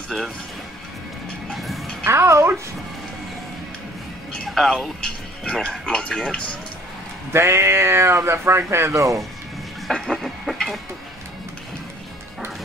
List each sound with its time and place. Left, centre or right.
1.5 s bow-wow: centre
2.0 s speech: right
4.3 s speech: centre
7.3 s speech: right
9.8 s a sound: centre